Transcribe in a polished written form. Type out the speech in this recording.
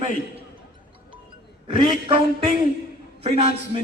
Recounting finance.